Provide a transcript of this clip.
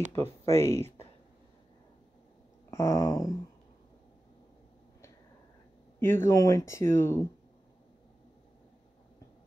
Of faith. You're going to